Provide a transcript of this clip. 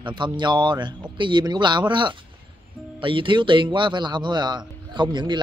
Làm farm nho nè, cái gì mình cũng làm hết á. Tại vì thiếu tiền quá phải làm thôi à. Không những đi.